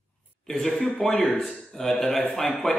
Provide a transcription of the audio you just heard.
There's a few pointers that I find quite